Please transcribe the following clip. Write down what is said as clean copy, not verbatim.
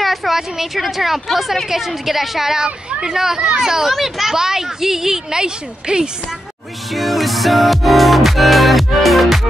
Guys for watching. Make sure to turn on post notifications to get that shout out. Here's Noah. So bye, Yeet Yeet Nation. Peace. Wish you were sober.